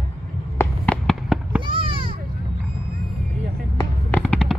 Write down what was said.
هي الحين.